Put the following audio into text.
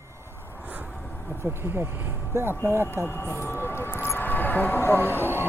আচ্ছা, ঠিক আছে। তো আপনারা এক কাজ করেন।